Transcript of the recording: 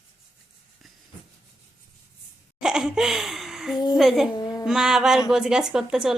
মা আবার গোছ গাছ করতে চলে।